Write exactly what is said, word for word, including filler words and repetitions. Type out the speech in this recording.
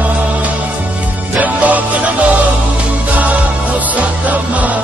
Me moko na mauna o Satama.